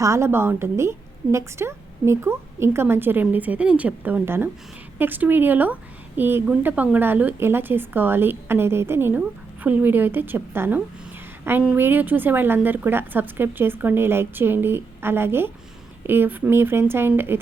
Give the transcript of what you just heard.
చాలా బాగుంటుంది. నెక్స్ట్ మీకు ఇంకా మంచి రెమెడీస్ అయితే నేను చెప్తూ ఉంటాను. నెక్స్ట్ వీడియోలో ఈ గుంట పొంగడాలు ఎలా చేసుకోవాలి అనేది అయితే నేను ఫుల్ వీడియో అయితే చెప్తాను. అండ్ వీడియో చూసే వాళ్ళందరూ కూడా సబ్స్క్రైబ్ చేసుకోండి, లైక్ చేయండి. అలాగే మీ ఫ్రెండ్స్ అండ్